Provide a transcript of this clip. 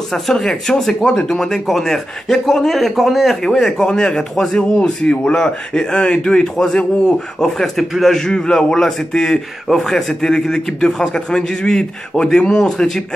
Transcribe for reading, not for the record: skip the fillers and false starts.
Sa seule réaction, c'est quoi? De demander un corner. Il y a corner, il y a corner. Et ouais, il y a corner, il y a 3-0 aussi, voilà. Et 1 et 2 et 3-0. Oh frère, c'était plus la Juve là, voilà, c'était, oh frère, c'était l'équipe de France 98. Oh, des monstres, les types.